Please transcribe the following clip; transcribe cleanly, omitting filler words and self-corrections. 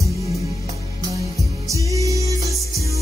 Like Jesus.